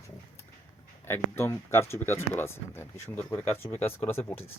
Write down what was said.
একদম কারচুপি কাজ করা আছে। দেখেন কি সুন্দর করে কারচুপি কাজ করা আছে বুটিক্স।